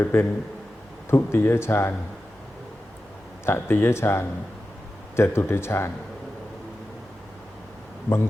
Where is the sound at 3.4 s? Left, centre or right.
Left.